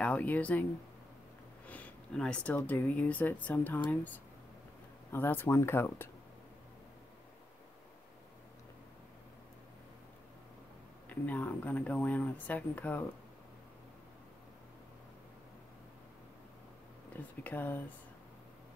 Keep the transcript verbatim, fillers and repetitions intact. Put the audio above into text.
Out using, and I still do use it sometimes. Now that's one coat. And now I'm gonna go in with a second coat just because.